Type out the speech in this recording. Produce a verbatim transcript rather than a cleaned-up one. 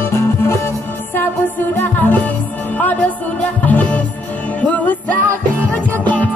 Sabu sudah habis, odol sudah habis, pulsa juga.